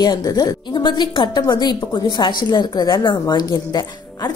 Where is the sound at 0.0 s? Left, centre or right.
Left.